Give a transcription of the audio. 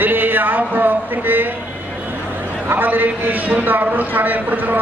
তিনি আহ্বায়ক থেকে আমাদের একটি সুন্দর অনুষ্ঠানের পরিচালনা।